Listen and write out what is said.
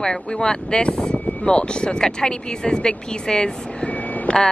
We want this mulch. So it's got tiny pieces, big pieces.